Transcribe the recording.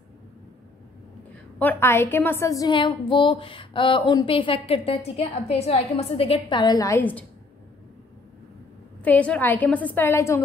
और आई के मसल्स जो हैं वो उन पे इफेक्ट करता है, ठीक है। अब फेस और आई के muscles they get paralysed, face और आई के मसल्स पैरालाइज होंगे।